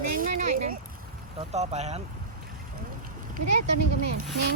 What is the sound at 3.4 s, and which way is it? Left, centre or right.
Speech, right.